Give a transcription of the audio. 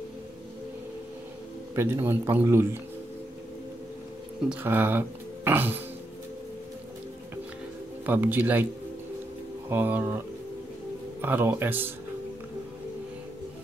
Pwede naman pang LOL. Saka PUBG Lite or ROS.